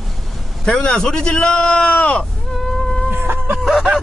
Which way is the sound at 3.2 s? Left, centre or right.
Right.